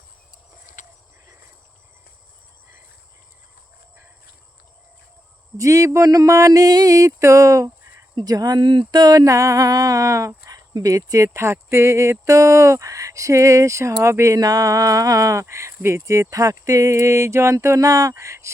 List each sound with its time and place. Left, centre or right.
5.5 s speech: right
8.1 s speech: right
14.3 s speech: right